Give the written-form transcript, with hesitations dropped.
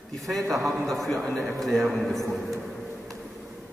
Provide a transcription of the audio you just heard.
Die Väter haben dafür eine Erklärung gefunden.